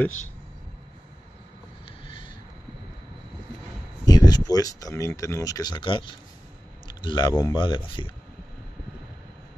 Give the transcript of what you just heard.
Y después también tenemos que sacar la bomba de vacío.